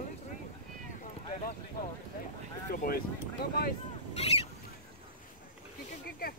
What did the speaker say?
Let's go, boys. Go, boys. Kick, kick, kick.